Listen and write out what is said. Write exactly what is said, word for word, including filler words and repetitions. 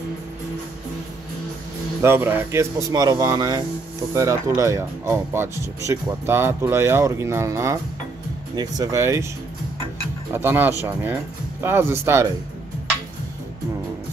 Dobra, jak jest posmarowane, to teraz tuleja. O, patrzcie, przykład. Ta tuleja oryginalna nie chce wejść, a ta nasza, nie? Ta ze starej. No.